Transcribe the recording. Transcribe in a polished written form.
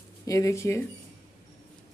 ये देखिए।